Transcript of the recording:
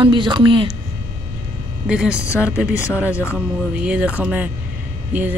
भी ज़ख्मी है, देखें सर पे भी सारा ज़ख्म हुआ है, ये ज़ख्म है, ये।